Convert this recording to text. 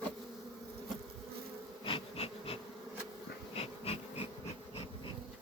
(no speech)